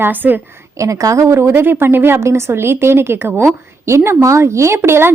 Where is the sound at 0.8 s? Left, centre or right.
Right.